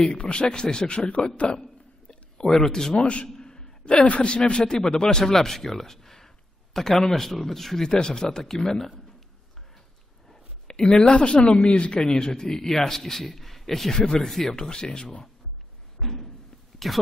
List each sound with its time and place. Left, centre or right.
0.0 s a man's voice: left
2.4 s speech: centre
3.0 s a man's voice: left
3.3 s a sound: centre
4.0 s speech: left
4.3 s a man's voice: left
10.7 s speech: centre
13.9 s speech: centre
16.0 s slam: centre
16.8 s speech: centre